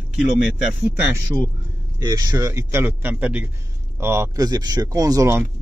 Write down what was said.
kilométer futású, és itt előttem pedig a középső konzolon.